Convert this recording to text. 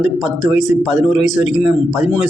10 வயசு 11 வயசு வரைக்குமே 13.